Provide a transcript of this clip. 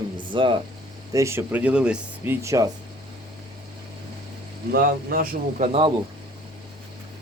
За те, що приділили свій час на нашому каналу.